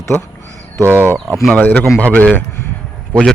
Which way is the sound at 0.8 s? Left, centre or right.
Right.